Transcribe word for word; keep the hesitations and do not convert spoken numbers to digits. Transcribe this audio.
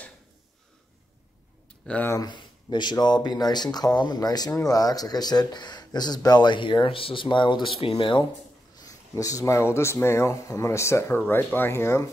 Um, they should all be nice and calm and nice and relaxed. Like I said, this is Bella here. This is my oldest female. This is my oldest male. I'm gonna set her right by him.